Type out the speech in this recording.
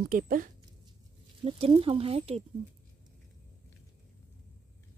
Kịp á, nó chín không hái kịp.